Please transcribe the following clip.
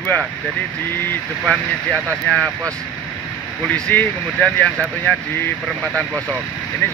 Dua, jadi di depannya, di atasnya pos polisi, kemudian yang satunya di perempatan Ploso. Ini.